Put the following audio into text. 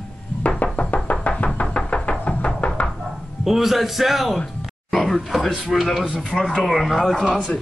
What was that sound? Robert, I swear that was the front door, not a closet.